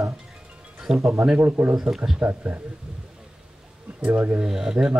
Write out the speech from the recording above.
ಸ್ವಲ್ಪ ಮನೆಗಳು ಕೊಡೋದು ಸ್ವಲ್ಪ ಕಷ್ಟ ಆಗ್ತಾ ಇದೆ ಇವಾಗ. ಅದೇ.